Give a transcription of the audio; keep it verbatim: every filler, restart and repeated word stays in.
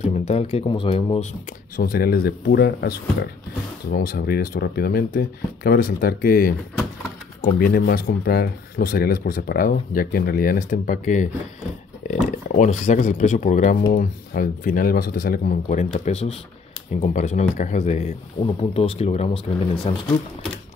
Nutrimental, que como sabemos son cereales de pura azúcar. Entonces vamos a abrir esto rápidamente. Cabe resaltar que conviene más comprar los cereales por separado, ya que en realidad en este empaque, eh, bueno, si sacas el precio por gramo, al final el vaso te sale como en cuarenta pesos en comparación a las cajas de uno punto dos kilogramos que venden en Sam's Club.